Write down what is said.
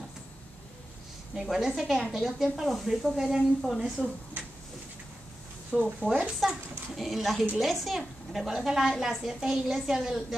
Recuérdense que en aquellos tiempos los ricos querían imponer su fuerza en las iglesias. Recuérdense las siete iglesias de